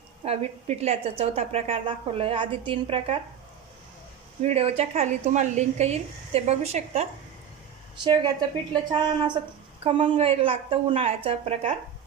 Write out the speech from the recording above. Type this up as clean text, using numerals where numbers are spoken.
पिठल्याचा चौथा प्रकार दाखवला आहे. आधी तीन प्रकार व्हिडिओच्या खाली तुम्हाला लिंक येईल, ते बघू शकता. शेवग्याचं पिठलं छान असं खमंग लागतं, उन्हाळ्याचा प्रकार.